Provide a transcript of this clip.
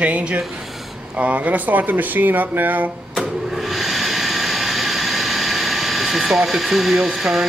Change it. I'm gonna start the machine up now. This will start the two wheels turning.